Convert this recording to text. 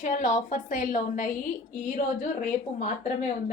Offer సేల్లో ఉన్నాయి. ఈ రోజు రేపు మాత్రమే ఉంది.